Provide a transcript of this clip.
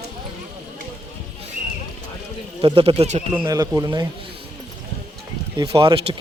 పెద్ద పెద్ద చెట్లు నేల కూలినాయి. ఈ ఫారెస్ట్.